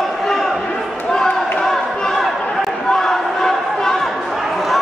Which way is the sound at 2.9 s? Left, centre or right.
Centre.